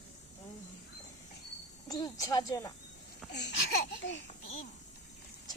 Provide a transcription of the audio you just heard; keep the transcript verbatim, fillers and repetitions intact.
ছজনা।